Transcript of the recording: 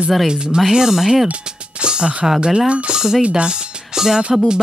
לזרז, מהר, מהר. אך העגלה כבדה, ואף הבובה.